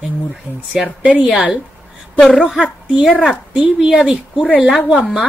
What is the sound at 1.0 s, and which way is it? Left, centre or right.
Speech, right.